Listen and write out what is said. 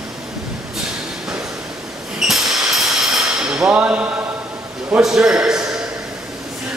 Move on. Push jerks.